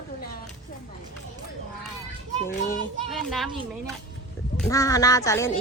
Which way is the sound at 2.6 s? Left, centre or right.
Centre.